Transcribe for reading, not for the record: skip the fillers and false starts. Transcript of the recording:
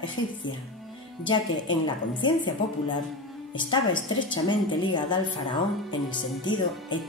Egipcia, ya que en la conciencia popular estaba estrechamente ligada al faraón en el sentido.